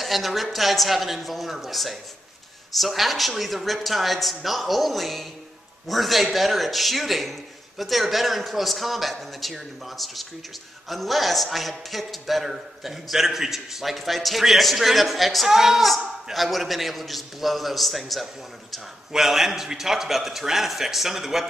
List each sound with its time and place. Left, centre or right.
0.0 s a man's voice: centre